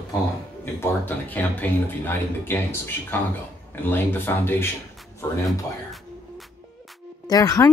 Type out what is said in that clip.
Capone embarked on a campaign of uniting the gangs of Chicago and laying the foundation for an empire. There are